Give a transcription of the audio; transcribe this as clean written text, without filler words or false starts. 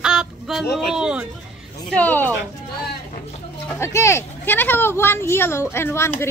Up balloon. So, okay, can I have a one yellow and one green?